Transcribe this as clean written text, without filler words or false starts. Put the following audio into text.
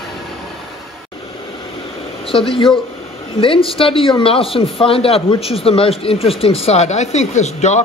So that you'll then study your mouse and find out which is the most interesting side. I think this dark